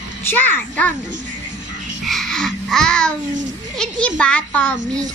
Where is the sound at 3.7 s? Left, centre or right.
Centre.